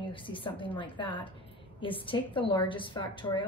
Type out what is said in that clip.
You see something like that, is take the largest factorial.